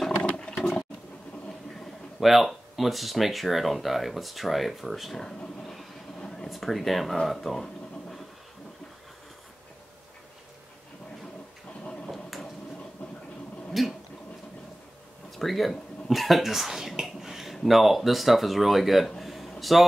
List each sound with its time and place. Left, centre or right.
0.2 s a sound: centre
2.1 s speech: centre
5.6 s vehicle: centre
6.5 s speech: centre
12.1 s a sound: centre
13.7 s speech: centre
15.3 s speech: centre